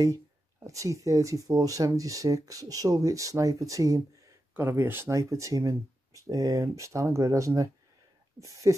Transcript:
A T-34 76, Soviet sniper team. Got to be a sniper team in Stalingrad, hasn't there?